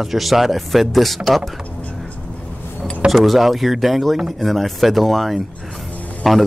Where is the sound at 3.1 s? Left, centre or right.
Centre.